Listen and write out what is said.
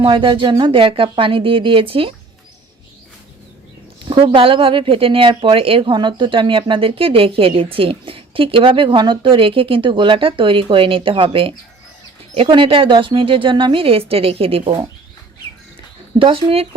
ময়দার জন্য 1.5 কাপ পানি দিয়ে দিয়েছি। খুব ভালোভাবে ফেটে নেওয়ার পরে এর ঘনত্বটা আমি আপনাদেরকে দেখিয়ে দিচ্ছি। ঠিক এভাবে ঘনত্ব রেখে কিন্তু গোলাটা তৈরি করে নিতে হবে। এখন এটা 10 মিনিটের জন্য আমি রেস্টে রেখে দিব। 10 মিনিট।